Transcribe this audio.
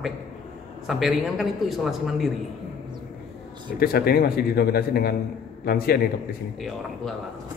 Sampai ringan kan itu isolasi mandiri. Itu saat ini masih didominasi dengan lansia nih dok di sini. Ya orang tua lah.